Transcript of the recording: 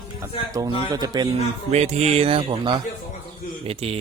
ตรงนี้ก็จะเป็นเวทีนะครับผมเนาะ เวที